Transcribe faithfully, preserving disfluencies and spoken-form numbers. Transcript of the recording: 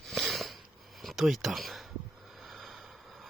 То й так.